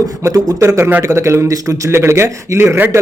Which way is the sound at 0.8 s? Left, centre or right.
Right.